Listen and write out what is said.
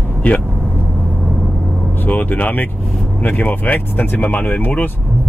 Hier. So, Dynamik. Und dann gehen wir auf rechts, dann sind wir im manuellen Modus.